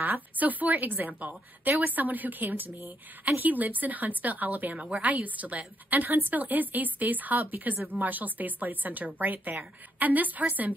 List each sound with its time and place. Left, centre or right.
0.0 s a woman's voice: right
4.7 s a woman's voice: centre
5.0 s a woman's voice: right